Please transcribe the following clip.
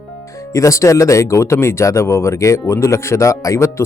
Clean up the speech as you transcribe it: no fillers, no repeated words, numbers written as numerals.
ಇದಷ್ಟೇ ಅಲ್ಲದೆ ಗೌತಮಿ ಜಾಧವ್ ಅವರಿಗೆ 1,50,000.